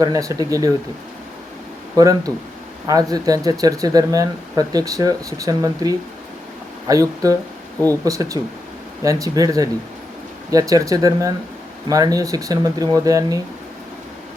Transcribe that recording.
करण्यासाठी गेले होते. परंतु आज त्यांच्या चर्चेदरम्यान प्रत्यक्ष शिक्षणमंत्री, आयुक्त व उपसचिव यांची भेट झाली. या चर्चेदरम्यान माननीय शिक्षणमंत्री महोदयांनी.